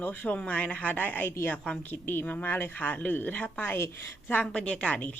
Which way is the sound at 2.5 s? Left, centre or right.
Left.